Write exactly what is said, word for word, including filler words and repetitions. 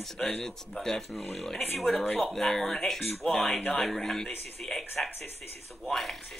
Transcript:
And it's definitely like And if you were to right there, plot that on an X Y cheap, down and dirty. diagram, this is the x-axis, this is the y-axis.